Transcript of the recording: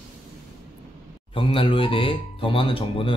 벽난로에 대해 더 많은 정보는